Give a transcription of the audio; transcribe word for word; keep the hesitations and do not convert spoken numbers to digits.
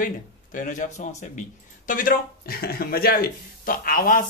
ને તો એનો જવાબ શું આવશે? બી. તો મિત્રો, મજા આવી. તો આવા.